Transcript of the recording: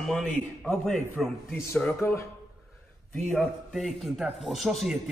Money away from this circle. We are taking that for society.